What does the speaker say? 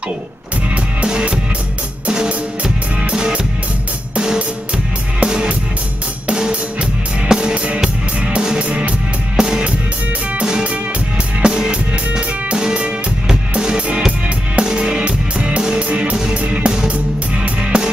4.